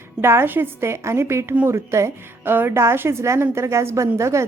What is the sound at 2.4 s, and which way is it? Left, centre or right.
A woman's voice, right.